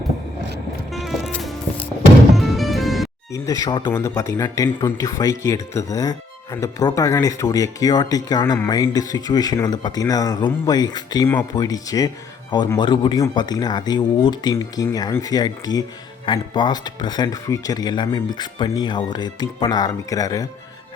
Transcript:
இந்த ஷாட் வந்து பார்த்திங்கன்னா 10:25க்கு எடுத்தது. அந்த புரோட்டாகனிஸ்டுடைய கியாட்டிக்கான மைண்டு சுச்சுவேஷன் வந்து பார்த்திங்கன்னா ரொம்ப எக்ஸ்ட்ரீமாக போயிடுச்சு. அவர் மறுபடியும் பார்த்திங்கன்னா அதே over thinking, anxiety and past, present, future எல்லாமே மிக்ஸ் பண்ணி அவர் திங்க் பண்ண ஆரம்பிக்கிறாரு.